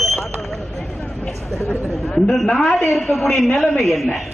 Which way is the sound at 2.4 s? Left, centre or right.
Centre.